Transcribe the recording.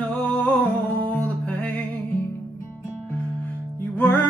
Know the pain. You weren't.